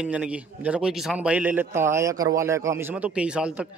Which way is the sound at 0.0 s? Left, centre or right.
Centre.